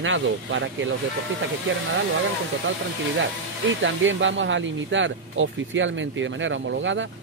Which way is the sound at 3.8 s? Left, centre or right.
Right.